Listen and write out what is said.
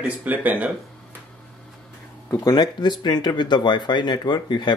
Display panel. To connect this printer with the Wi-Fi network, you have